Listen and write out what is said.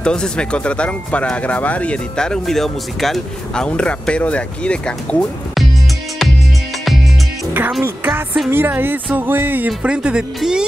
Entonces me contrataron para grabar y editar un video musical a un rapero de aquí, de Cancún. Kamikaze, mira eso, güey, enfrente de ti.